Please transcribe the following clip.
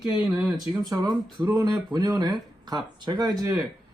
Gain은 지금처럼 드론의 본연의 값, 제가 이제